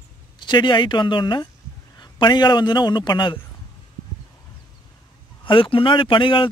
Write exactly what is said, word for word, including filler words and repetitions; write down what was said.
செடி ஹைட் வந்தோடனே பனிக்காலம் வந்ததுன்னா ஒன்றும் பண்ணாது. அதுக்கு முன்னாடி பனிக்காலத்து.